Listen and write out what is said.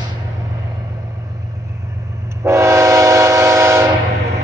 (no speech)